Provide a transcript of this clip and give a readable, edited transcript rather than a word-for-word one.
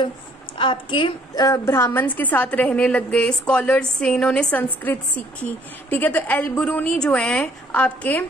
आपके ब्राह्मण्स के साथ रहने लग गए, स्कॉलर्स से इन्होंने संस्कृत सीखी, ठीक है। तो अल-बिरूनी जो हैं आपके